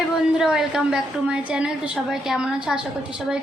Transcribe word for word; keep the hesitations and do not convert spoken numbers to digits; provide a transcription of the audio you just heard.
বন্ধুরা, welcome back to my channel. তো সবাই কেমন আছো? আশা করছি সবাই।